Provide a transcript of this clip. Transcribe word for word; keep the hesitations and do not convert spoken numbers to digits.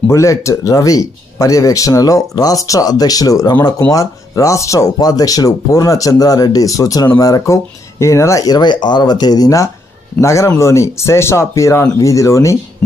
Bullet Ravi పర్యవేక్షణలో రాష్ట్ర అధ్యక్షులు రమణకుమార్, రాష్ట్ర ఉపాధ్యక్షులు పూర్ణచంద్రారెడ్డి సూచనల మేరకు ఈ నెల ఇరవై ఆరవ తేదీన నగరంలోని శేషాపీరాన్ వీధిలోని.